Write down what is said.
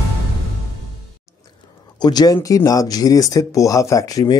उज्जैन की नागझीरी स्थित पोहा फैक्ट्री में